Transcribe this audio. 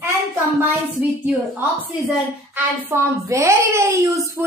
and combines with your oxygen and form very very useful.